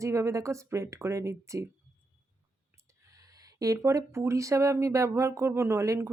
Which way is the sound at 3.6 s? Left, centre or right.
Right.